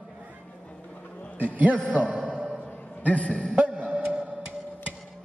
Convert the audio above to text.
Y esto dice, venga.